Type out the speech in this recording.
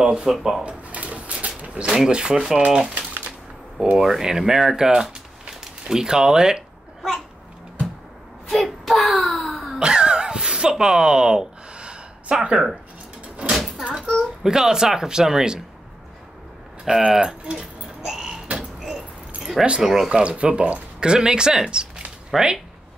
Called football. It was English football, or in America, we call it what? Football. Football. Soccer. Soccer? We call it soccer for some reason. The rest of the world calls it football because it makes sense, right?